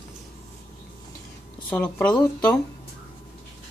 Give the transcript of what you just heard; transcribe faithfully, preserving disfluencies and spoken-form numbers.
Estos son los productos.